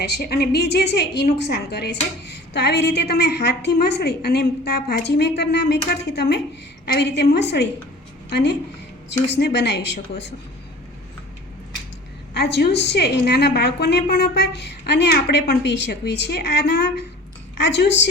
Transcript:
છે અને બી જે છે એ નુકસાન કરે છે. તો આવી રીતે તમે હાથથી મસળી અને આ ભાજી મેકરના મેકરથી તમે આવી રીતે મસળી અને જ્યુસને બનાવી શકો છો. આ જ્યુસ છે એ નાના બાળકોને પણ અપાય અને આપણે પણ પી શકીએ છીએ. આ જ્યુસ છે.